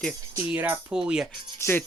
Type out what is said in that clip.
I rapuję, czy